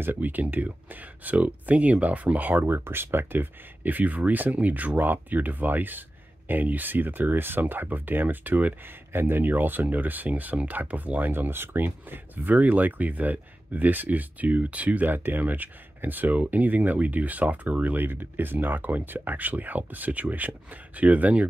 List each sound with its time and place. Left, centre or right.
0.2 s speech: right
2.6 s speech: right